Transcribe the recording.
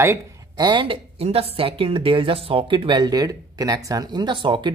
Right? And in the second there is a socket welded connection. In the socket